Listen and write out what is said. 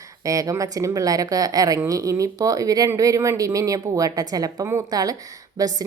വേഗം അച്ഛനും പിള്ളേരൊക്കെ ഇറങ്ങി. ഇനിയിപ്പോൾ ഇവർ രണ്ടുപേരും വണ്ടിയുമേ തന്നെയാണ് പോവാട്ടോ. ചിലപ്പോൾ മൂത്താൾ ബസ്സിന്.